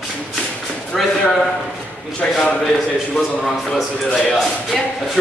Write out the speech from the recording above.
And right there, you can check out the videotape. She was on the wrong foot, so we did a true.